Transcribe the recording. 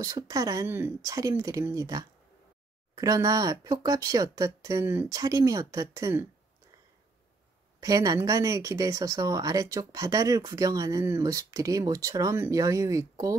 소탈한 차림들입니다. 그러나 표값이 어떻든 차림이 어떻든 배 난간에 기대서서 아래쪽 바다를 구경하는 모습들이 모처럼 여유 있고